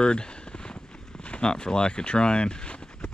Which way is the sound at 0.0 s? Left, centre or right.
Left.